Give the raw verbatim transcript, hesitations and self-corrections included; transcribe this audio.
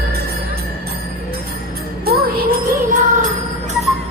वो है रंगीला।